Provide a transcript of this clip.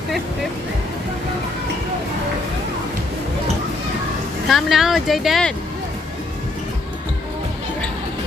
Come now, Jayden.